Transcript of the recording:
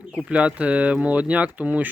Купляти молодняк, тому